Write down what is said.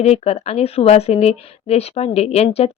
खेडेकर आणि सुहासिनी देशपांडे यांच्यात.